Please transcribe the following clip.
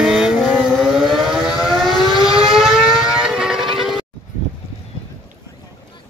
(no speech)